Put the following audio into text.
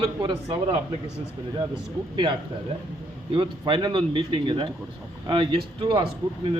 4,500 applications ಬಂದಿದೆ. ಅದು scrutiny ಆಗ್ತಾ ಇದೆ. ಇವತ್ತು ಫೈನಲ್ ಒಂದು ಮೀಟಿಂಗ್ ಇದೆ. ಎಷ್ಟು ಆ ಸ್ಕ್ರೂಟ್ನಿನಲ್ಲಿ.